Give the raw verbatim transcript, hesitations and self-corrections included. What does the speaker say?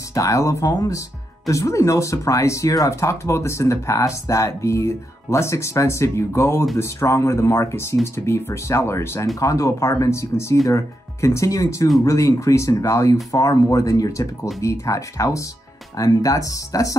Style of homes. There's really no surprise here. I've talked about this in the past that the less expensive you go, the stronger the market seems to be for sellers. And condo apartments, you can see they're continuing to really increase in value far more than your typical detached house. And that's, that's